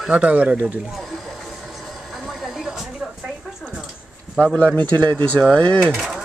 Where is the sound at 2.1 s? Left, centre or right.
Centre.